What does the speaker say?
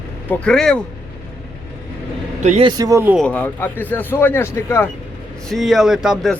Покрив, то є і волога. А після соняшника сіяли там, де.